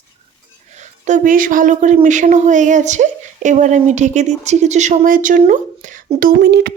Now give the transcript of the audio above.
তো বেশ ভালো করে মেশানো হয়ে গেছে। এবার আমি ঢেকে দিচ্ছি কিছু সময়ের জন্য। 2 মিনিট।